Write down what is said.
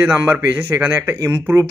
Number পেয়েছে সেখানে একটা ইমপ্রুভ।